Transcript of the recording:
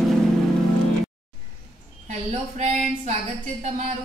Hello friend, સ્વાગત છે તમારું.